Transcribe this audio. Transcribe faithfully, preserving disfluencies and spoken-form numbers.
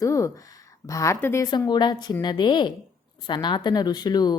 భారతదేశం కూడా చిన్నదే, సనాతన ఋషులు.